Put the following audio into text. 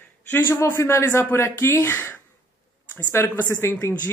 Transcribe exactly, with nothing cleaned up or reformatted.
Gente, eu vou finalizar por aqui. Espero que vocês tenham entendido.